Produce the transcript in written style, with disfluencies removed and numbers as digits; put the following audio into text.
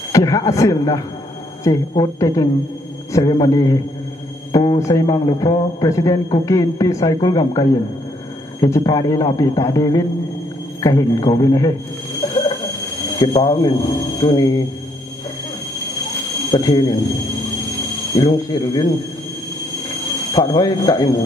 Kihahselna, hiche oath taking ceremony hi Pu Seimang Lupho, President Kuki Inpi Saikul Gamkai in hiche phat eilahpeh tah diuvin kahin kouvin ahi. Kipa umin, tuni Pathen in ilungset uvin phat hoitah imu.